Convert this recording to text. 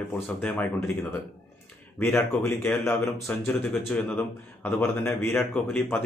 ഇപ്പോൾ ശ്രദ്ധേയമായിക്കൊണ്ടിരിക്കുന്നത്. വിരാട് കോഹ്ലി KL രാഹുലും century തികച്ചു എന്നതും അതുപോലെ തന്നെ വിരാട് കോഹ്ലി